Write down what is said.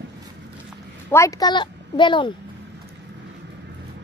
White colour balloon.